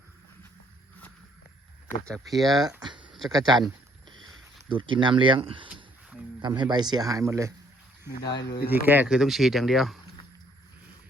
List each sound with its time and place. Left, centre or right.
2.3 s speech: centre
2.6 s speech: centre
3.0 s a sound: centre
3.3 s speech: centre
8.3 s speech: left
8.6 s speech: centre